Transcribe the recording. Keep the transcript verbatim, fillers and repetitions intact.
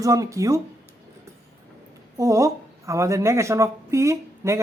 Q ও আমাদের negation of P.